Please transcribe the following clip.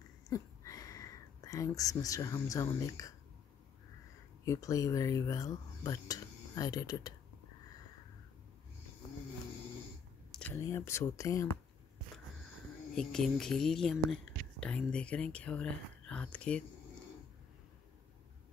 Thanks, Mr. Hamza Malik. You play very well, but I did it. चलें, अब सोते हैं हम। एक गेम खेल ली हमने। टाइम देख रहे हैं क्या हो रहा है, रात के।